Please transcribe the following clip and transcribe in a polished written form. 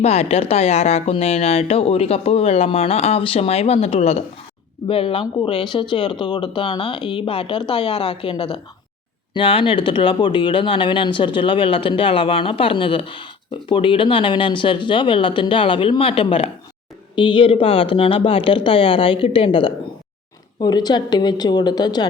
Batter തയ്യാറാക്കുന്നതിനായിട്ട് 1 cup വെള്ളമാണ് ആവശ്യമായി വന്നിട്ടുള്ളത്. വെള്ളം കുറേശ്ശെ ചേർത്ത് കൊടുത്താണ് ഈ ബാറ്റർ തയ്യാറാക്കേണ്ടത്. ഞാൻ എടുത്തിട്ടുള്ള പൊടിയുടെ നനവിനനുസരിച്ചുള്ള വെള്ളത്തിന്റെ അളവാണ് പറഞ്ഞത്. പൊടിയുടെ നനവിനനുസരിച്ച് വെള്ളത്തിന്റെ അളവിൽ മാറ്റം വരാം. ഈ ഒരു പാകത്തിനാണ് ബാറ്റർ തയ്യാറായി കിട്ടേണ്ടത്. ഒരു ചട്ടി വെച്ച് കൊടുത്ത്.